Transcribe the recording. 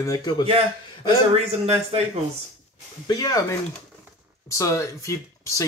In their cupboard. Yeah, there's a reason they're staples. But yeah, I mean, so if you see